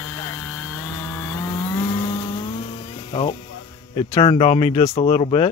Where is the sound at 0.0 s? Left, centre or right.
Centre.